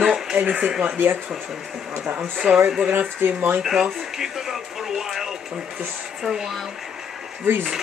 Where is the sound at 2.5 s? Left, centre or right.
Right.